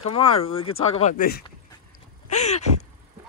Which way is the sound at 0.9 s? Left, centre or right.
Left.